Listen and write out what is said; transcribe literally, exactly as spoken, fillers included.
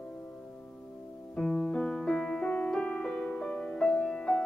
(no speech)